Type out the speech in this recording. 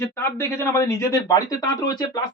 যে তাঁত দেখেছেন, আমাদের নিজেদের বাড়িতে তাঁত রয়েছে, প্লাস।